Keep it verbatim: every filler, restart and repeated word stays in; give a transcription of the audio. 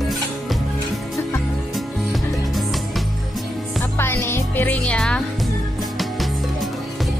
Apa ini piringnya?